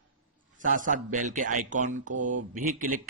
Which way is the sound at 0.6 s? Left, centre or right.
Right.